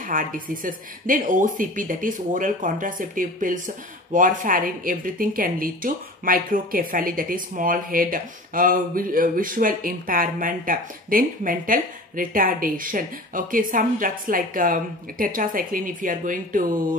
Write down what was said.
Heart diseases. Then OCP, that is oral contraceptive pills, warfarin, everything can lead to microcephaly, that is small head, visual impairment, then mental retardation. Okay, some drugs like tetracycline, if you are going to